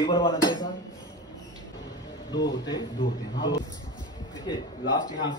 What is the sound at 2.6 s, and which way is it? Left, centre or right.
Speech, centre.